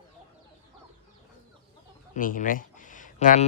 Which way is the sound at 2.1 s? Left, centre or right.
Left.